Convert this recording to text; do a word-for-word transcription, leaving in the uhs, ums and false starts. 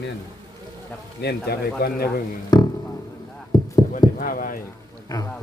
เน้น เน้นจับไปก่อนอย่าเพิ่ง เพิ่นสิพาไว้ อ้าว